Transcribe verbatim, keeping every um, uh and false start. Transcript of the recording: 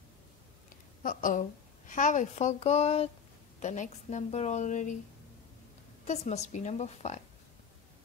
Uh-oh, have I forgot the next number already? This must be number five.